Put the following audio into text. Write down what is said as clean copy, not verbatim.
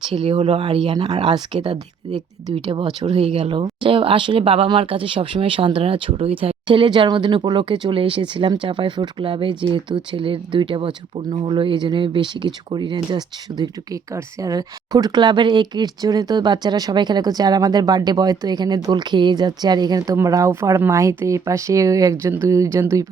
ছেলে হলো আরিয়ান। আর আজকে তার দেখতে দেখতে 2টা বছর হয়ে গেল। আসলে বাবা মার কাছে সবসময় সন্তানরা ছোটই থাকে। ছেলের জন্মদিন উপলক্ষে চলে এসেছিলাম চাপাই ফুড ক্লাবে। যেহেতু ছেলের 2টা বছর পূর্ণ হলো, এই জন্য বেশি কিছু করি না, জাস্ট শুধু একটু কেক কাটছি। আর ফুড ক্লাবের এই কিডস জোনে তো বাচ্চারা সবাই খেলা করছে। আর আমাদের বার্থডে বয় তো এখানে দোল খেয়ে যাচ্ছে। আর এখানে তো রাউফ আর মাহি তো এই পাশে একজন দুইজন দুই।